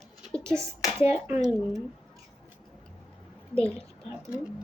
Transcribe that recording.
İkisi de aynı. Değil, pardon.